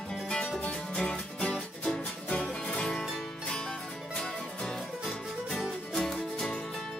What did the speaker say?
(no speech)